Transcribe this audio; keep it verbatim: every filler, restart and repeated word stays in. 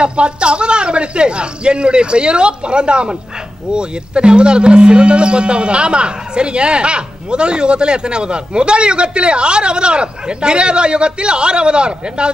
பத்து அவதாரம் எடுத்து என்னுடைய பெயரோ பரந்தாமன். ஓ, எத்தனை அவதாரத்துல சிறந்தது பத்து அவதாரம். ஆமா. சரிங்க. முதல் யுகத்துல எத்தனை அவதாரம்? முதல் யுகத்திலே ஆறு அவதாரம். கிரேதா யுகத்தில் ஆறு அவதாரம். இரண்டாவது.